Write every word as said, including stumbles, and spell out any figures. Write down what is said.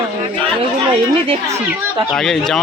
এগুলো এমনি দেখছি। আগে জামা।